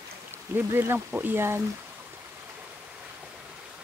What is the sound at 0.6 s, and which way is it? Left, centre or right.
Speech, right.